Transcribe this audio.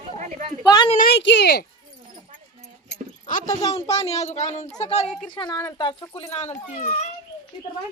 पाणी नाही की आता जाऊन पाणी अजून आणून सकाळी किरशान आणल, छकुलीनं आणल ती. ती तर.